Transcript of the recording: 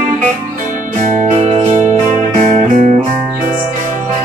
(no speech)